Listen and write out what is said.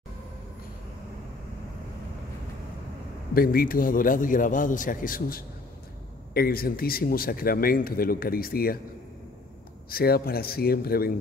Bendito, adorado y alabado sea Jesús en el Santísimo Sacramento de la Eucaristía. Sea para siempre bendito.